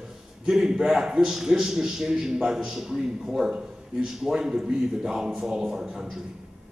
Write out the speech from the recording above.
Getting back, this decision by the Supreme Court is going to be the downfall of our country.